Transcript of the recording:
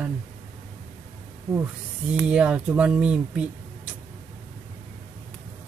Sial, cuman mimpi.